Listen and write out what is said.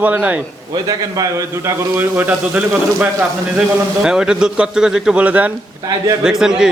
বলে নাই। ওই দেখেন ভাই, ওই দুটা গরু, ওইটা দুধ হলে কতটুকু ভাই আপনি নিজেই বলেন তো। হ্যাঁ, ওইটার দুধ কত একটু বলে দেন। দেখছেন কি?